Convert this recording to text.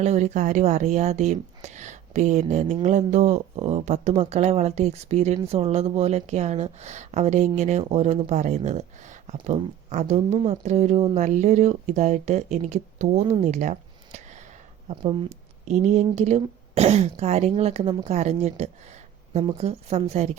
ഒരു കാര്യം അറിയാതെയും പിന്നെ നിങ്ങളെന്തോ 10 മക്കളെ വളർത്തിയ എക്സ്പീരിയൻസ് ഉള്ളതുപോലൊക്കെയാണ് അവരെ ഇങ്ങനെ ഓരോന്ന് പറയുന്നത്. അപ്പം അതൊന്നും അത്രയൊരു നല്ലൊരു ഇതായിട്ട് എനിക്ക് തോന്നുന്നില്ല. അപ്പം ഇനിയെങ്കിലും കാര്യങ്ങളൊക്കെ നമുക്ക് അറിഞ്ഞിട്ട് നമുക്ക് സംസാരിക്കാം.